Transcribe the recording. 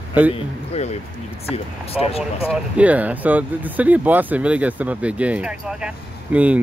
I mean, clearly you can see the stairs are busted. Yeah, so the city of Boston really got to step up their game. Sorry, go again. I mean,